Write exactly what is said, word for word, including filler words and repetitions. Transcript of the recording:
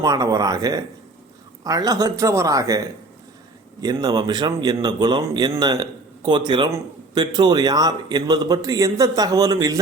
மாணவராக, அழகற்றவராக, என்ன வம்சம், என்ன குலம், என்ன கோத்திரம், பெற்றோர் யார் என்பது பற்றி எந்த தகவலும்.